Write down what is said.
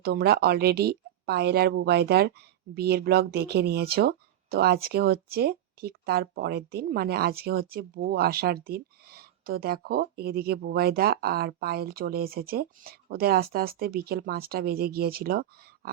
তোমরা অলরেডি পায়েল আর বুবাইদার বিয়ের ব্লগ দেখে নিয়েছো। তো আজকে হচ্ছে ঠিক তার পরের দিন, মানে আজকে হচ্ছে বউ আসার দিন। তো দেখো এদিকে বুবাইদা আর পায়েল চলে এসেছে। ওদের আস্তে আস্তে বিকেল 5টা বেজে গিয়েছিল।